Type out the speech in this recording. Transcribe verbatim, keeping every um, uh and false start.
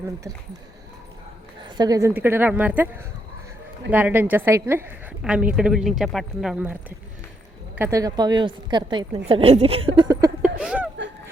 नंतर सगळेजण तिकडे राऊंड मारतात गार्डनच्या साईडने, आम्ही इकडे बिल्डिंगच्या पाठून राऊंड मारतोय. का तर गप्पा व्यवस्थित करता येत नाही सगळे.